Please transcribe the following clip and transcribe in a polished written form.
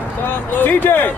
CJ!